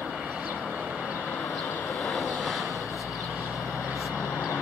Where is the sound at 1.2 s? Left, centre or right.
Left.